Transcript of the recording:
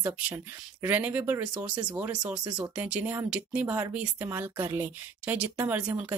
Renewable resources वो resources होते हैं जिन्हें हम जितनी बार भी इस्तेमाल कर लें, चाहे जितना मर्जी हम उनका।